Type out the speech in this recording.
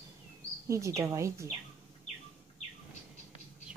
Иди давай, иди.